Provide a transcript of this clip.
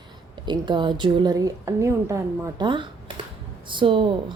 ఇంకా జ్యువెలరీ అన్నీ ఉంటాయన్నమాట. సో.